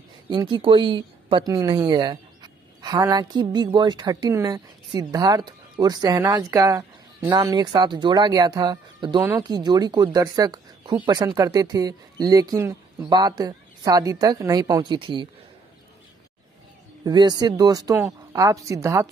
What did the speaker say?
इनकी कोई पत्नी नहीं है। हालांकि बिग बॉस 13 में सिद्धार्थ और शहनाज का नाम एक साथ जोड़ा गया था। दोनों की जोड़ी को दर्शक खूब पसंद करते थे, लेकिन बात शादी तक नहीं पहुंची थी। वैसे दोस्तों, आप सिद्धार्थ।